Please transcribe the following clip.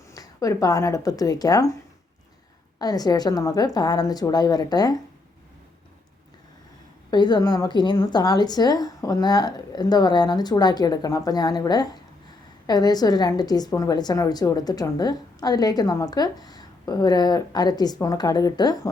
ഒരു പാൻ അടുപ്പത്ത് വയ്ക്കാം. അതിനുശേഷം നമുക്ക് പാനൊന്ന് ചൂടായി വരട്ടെ. അപ്പോൾ ഇതൊന്ന് നമുക്കിനി ഒന്ന് താളിച്ച് ഒന്ന് എന്താ പറയാനൊന്ന് ചൂടാക്കിയെടുക്കണം. അപ്പോൾ ഞാനിവിടെ ഏകദേശം ഒരു 2 ടീസ്പൂൺ വെളിച്ചെണ്ണ ഒഴിച്ച് കൊടുത്തിട്ടുണ്ട്. അതിലേക്ക് നമുക്ക് ഒരു അര ടീസ്പൂൺ കടുകിട്ട്.